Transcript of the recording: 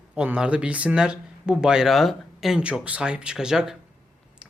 Onlar da bilsinler, bu bayrağı en çok sahip çıkacak.